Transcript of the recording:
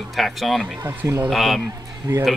Taxonomy. I've seen a lot of them.